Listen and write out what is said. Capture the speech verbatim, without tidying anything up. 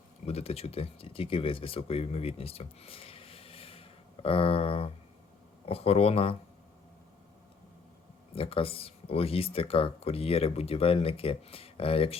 Будете чути ті- тільки ви з високою ймовірністю. Е, охорона, якась логістика, кур'єри, будівельники. Е, якщо